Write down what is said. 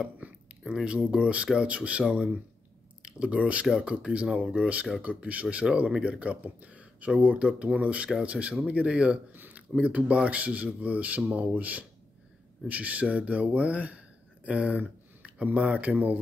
And these little Girl Scouts were selling the Girl Scout cookies, and I love Girl Scout cookies. So I said, oh, let me get a couple. So I walked up to one of the scouts. I said, let me get two boxes of Samoas. And she said, what? And her ma came over.